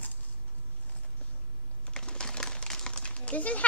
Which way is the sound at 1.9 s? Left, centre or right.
Left.